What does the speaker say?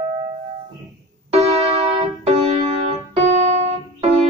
(no speech)